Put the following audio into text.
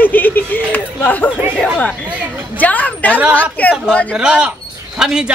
बाप रे बाप। जब दाल भात के भोज रह हम ही।